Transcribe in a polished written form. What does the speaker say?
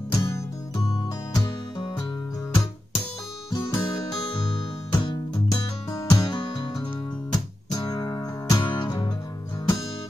(no speech)